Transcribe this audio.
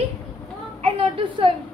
I not to swim.